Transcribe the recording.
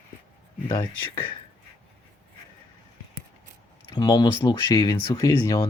Датчик. В моєму случаї він сухий, з нього.